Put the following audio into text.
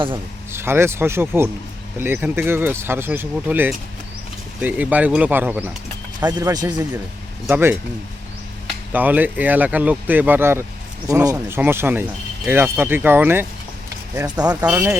যাবে। 650 ফুট। তাহলে এখান থেকে 650 ফুট হলে তো এই বাড়িগুলো পার হবে না? সাইদের বাড়ি শেষ হয়ে যাবে। যাবে? তাহলে এই এলাকার লোক তো এবার আর কোনো সমস্যা নেই। এই রাস্তাটির কারণে, এই রাস্তা হওয়ার কারণে।